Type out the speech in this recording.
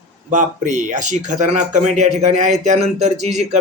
बापरे, अशी खतरनाक कमेंट या ठिकाणी आहे. त्यानंतरची जी.